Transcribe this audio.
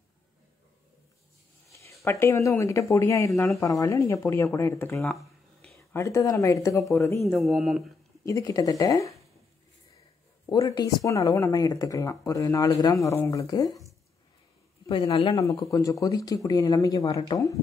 பட்டை வந்து உங்ககிட்ட பொடியாக இருந்தாலும் பரவாயில்ல, நீங்கள் பொடியாக கூட எடுத்துக்கலாம். அடுத்ததாக நம்ம எடுத்துக்க போகிறது இந்த ஓமம். இது கிட்டத்தட்ட 1 டீஸ்பூன் அளவு நம்ம எடுத்துக்கலாம். ஒரு 4 கிராம் வரும் உங்களுக்கு. இப்போ இது நல்லா நமக்கு கொஞ்சம் கொதிக்கக்கூடிய நிலைமைக்கு வரட்டும்.